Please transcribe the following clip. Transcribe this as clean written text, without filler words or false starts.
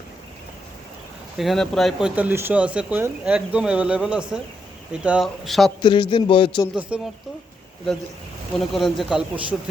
এখানে প্রায় 4500 আছে কোয়েল, একদম অ্যাভেলেবেল আছে। এটা 37 দিন বয়স চলতেছে মাত্র। এটা মনে করেন যে কাল পরশু।